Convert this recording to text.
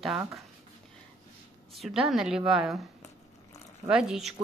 Так, сюда наливаю водичку.